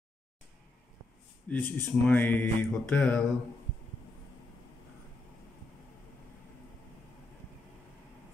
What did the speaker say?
This is my hotel.